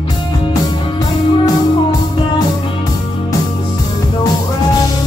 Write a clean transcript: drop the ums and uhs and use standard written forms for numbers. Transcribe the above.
I cried for a whole damn week. The sun don't rise.